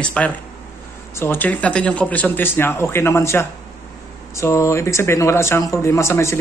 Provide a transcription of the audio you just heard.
Misfire. So, check natin yung compression test niya, okay naman siya. So, ibig sabihin wala siyang problema sa may.